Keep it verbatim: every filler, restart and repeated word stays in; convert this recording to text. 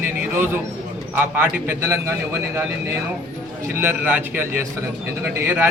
నేను ఈరోజు ఆ పార్టీ పెద్దలను కానీ ఎవరిని కానీ నేను చిల్లర రాజకీయాలు చేస్తున్నాను. ఎందుకంటే ఏ రాజ